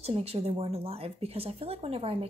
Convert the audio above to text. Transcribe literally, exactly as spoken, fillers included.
To make sure they weren't alive, because I feel like whenever I make